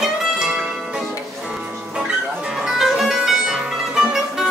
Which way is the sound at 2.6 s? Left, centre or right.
Centre.